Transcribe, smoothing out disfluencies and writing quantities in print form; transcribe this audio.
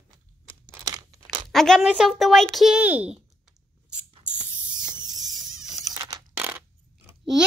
I got myself the white key.